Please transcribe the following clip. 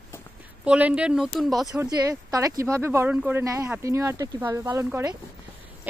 পোল্যান্ডের নতুন বছর যে তারা কিভাবে বরণ করে নেয়, হ্যাপি নিউ ইয়ারটা কিভাবে পালন করে।